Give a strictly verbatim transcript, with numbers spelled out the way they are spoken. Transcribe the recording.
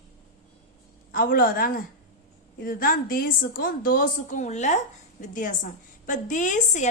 அவ்வளோதாங்க. இதுதான் தீஸுக்கும் தோஸுக்கும் உள்ள வித்தியாசம். இப்போ தீஸ்.